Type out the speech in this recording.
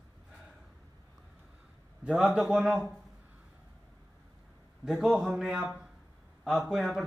जवाब दो, कौन हो? देखो हमने आपको यहाँ पर।